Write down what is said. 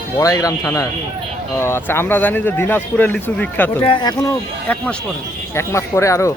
বড়াইগ্রাম থানার। ও আচ্ছা, আমরা জানি যে দিনাজপুরের লিচু বিখ্যাত। ওটা এখনো 1 মাস পরে। 1 মাস পরে আরো।